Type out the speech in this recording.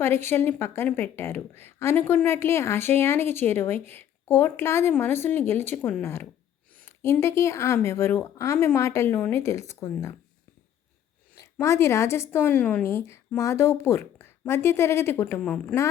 పరీక్షల్ని పక్కన పెట్టారు. అనుకున్నట్లే ఆశయానికి చేరువై కోట్లాది మనసుల్ని గెలుచుకున్నారు. ఇంతకీ ఆమెవరు? ఆమె మాటల్లోనే తెలుసుకుందాం. మాది రాజస్థాన్లోని మాధోపూర్. మధ్యతరగతి కుటుంబం. నా